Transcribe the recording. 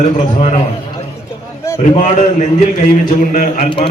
പ്രധാനമാണ്. ഒരുപാട് നെഞ്ചിൽ കൈവച്ചുകൊണ്ട് ആത്മാ.